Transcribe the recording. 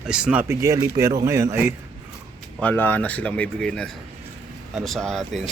Snappy Jelly, pero ngayon ay wala na silang may bigay na ano sa atin.